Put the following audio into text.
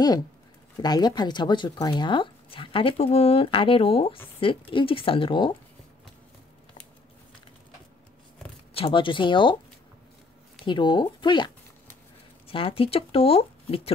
날렵하게 접어줄 거예요. 자, 아랫부분 아래로 쓱 일직선으로 접어주세요. 뒤로 돌려. 자, 뒤쪽도 밑으로.